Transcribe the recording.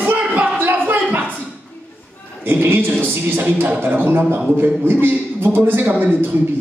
La voix est partie. Église tosilisaki kalakala kuna bango mpe. Oui, vous connaissez quand même les tribus.